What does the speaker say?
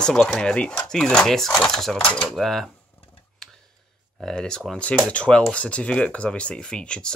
Let's have a look anyway. These are discs. Let's just have a quick look there. Disc 1 and 2 is a 12 certificate because obviously it featured.